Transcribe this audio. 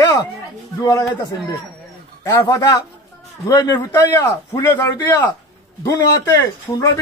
দুয়া লাগাইতেছেন। এর কথা রহিমের ফুতাইয়া ফুলে ঝাড়ু দিয়া দুনো হাতে 15।